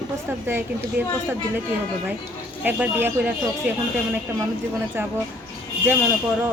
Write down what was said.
প্রস্তাব দেয়, কিন্তু বিয়ের প্রস্তাব দিলে কি হবে ভাই? একবার বিয়া কইরা ঠকছি, এখন তেমন একটা মানুষ জীবনে চাবো যে মনে করো।